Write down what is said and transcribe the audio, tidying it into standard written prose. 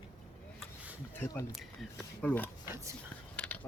대 빨리. 빨리 와.